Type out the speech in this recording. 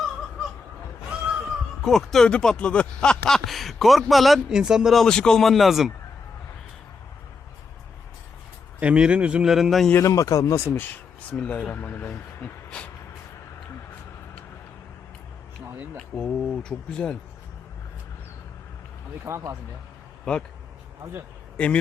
Korktu, ödü patladı. Korkma lan, insanlara alışık olman lazım. Emir'in üzümlerinden yiyelim bakalım nasılmış. Bismillahirrahmanirrahim. Şunu alayım da. Oo, çok güzel. Abi yıkamak lazım ya. Bak. Amca. Emir.